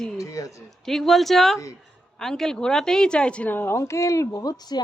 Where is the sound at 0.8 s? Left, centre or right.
Centre.